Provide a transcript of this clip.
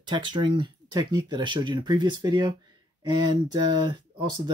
Texturing technique that I showed you in a previous video, and also